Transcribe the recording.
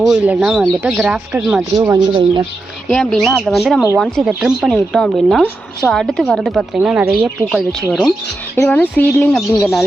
இல்லைன்னா வந்துட்டு கிராஃப்டட் மாதிரியோ வந்து வைங்க. ஏன் அப்படின்னா அதை வந்து நம்ம ஒன்ஸ் இதை ட்ரிம் பண்ணி விட்டோம் அப்படின்னா ஸோ அடுத்து வரது பார்த்திங்கன்னா நிறைய பூக்கள் வச்சு வரும். இது வந்து சீட்லிங் அப்படிங்கிறனால.